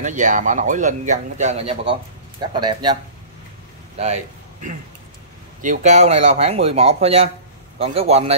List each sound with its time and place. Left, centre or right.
0.0 s a man's voice: right
5.6 s a man's voice: right